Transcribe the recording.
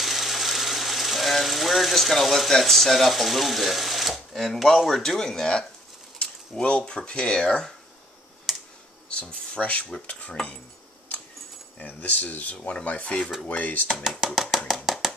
And we're just going to let that set up a little bit. And while we're doing that, we'll prepare some fresh whipped cream. And this is one of my favorite ways to make whipped cream.